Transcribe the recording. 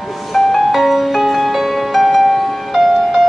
(no speech)